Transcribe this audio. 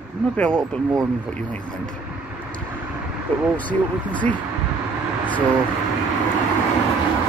Maybe a little bit more than what you might think. But we'll see what we can see. So.